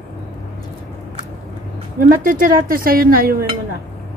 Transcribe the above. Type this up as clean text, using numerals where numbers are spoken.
Yung matitira sa'yo na, iuwi mo na.